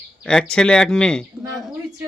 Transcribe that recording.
এক ছেলে এক মেয়ে। না, দুই।